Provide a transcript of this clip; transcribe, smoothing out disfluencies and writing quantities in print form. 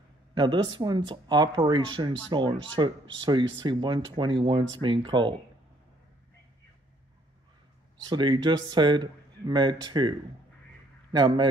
Now this one's Operations North, so you see 121's being called. So they just said Med2. Now Med